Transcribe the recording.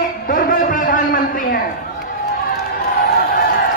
दुर्बल प्रधानमंत्री हैं।